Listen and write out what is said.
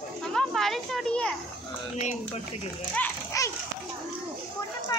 मम्मा बारिश हो रही है। नहीं, ऊपर से गिर रहा है।